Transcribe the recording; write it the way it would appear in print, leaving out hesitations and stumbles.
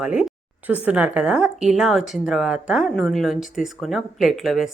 చూస్తున్నారు కదా, ఇలా వచ్చిన తర్వాత నూనెలోంచి తీసుకుని ఒక ప్లేట్లో వేసుకోవాలి.